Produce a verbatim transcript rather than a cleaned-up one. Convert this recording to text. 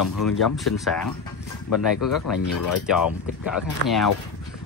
Trầm hương giống sinh sản. Bên đây có rất là nhiều loại chồn kích cỡ khác nhau.